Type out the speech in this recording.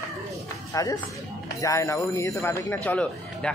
রাজেশ যায় না, ও নিয়ে যেতে পারবে কিনা চলো।